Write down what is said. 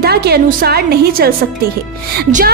के अनुसार नहीं चल सकती है।